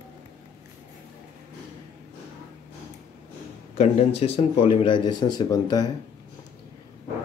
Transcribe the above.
Condensation polymerisation से बनता है।